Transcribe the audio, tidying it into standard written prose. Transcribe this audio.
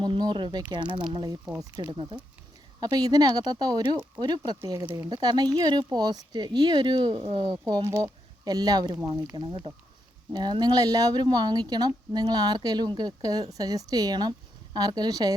300 രൂപയ്ക്കാണ് നമ്മൾ ഈ പോസ്റ്റ് ഇടുന്നത്. അപ്പോൾ ഇതിനകത്തത്തെ ഒരു പ്രത്യേകതയുണ്ട്. കാരണം ഈ ഒരു പോസ്റ്റ്, ഈ ഒരു കോംബോ എല്ലാവരും വാങ്ങിക്കണം കേട്ടോ. നിങ്ങളെല്ലാവരും വാങ്ങിക്കണം. നിങ്ങൾ ആർക്കെങ്കിലും ഒക്കെ സജസ്റ്റ് ചെയ്യണം, ആർക്കെങ്കിലും ഷെയർ.